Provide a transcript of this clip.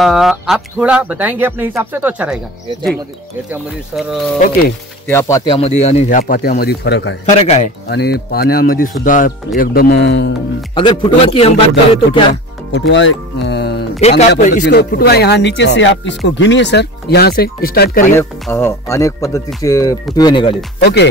आप थोड़ा बताएंगे अपने हिसाब से तो अच्छा रहेगा। याच्यामध्ये सर, त्या पात्यामध्ये आणि ह्या पात्यामध्ये फरक आहे. फरक आहे. आणि पाण्यामध्ये सुद्धा एकदम अगर फुटवा की हम बात करें तो क्या? फुटवा एक आप इसको फुटवा यहाँ नीचे से आप इसको गिनिए सर, यहाँ से स्टार्ट करिए. अनेक पद्धतीचे फुटवे निघाले. ओके.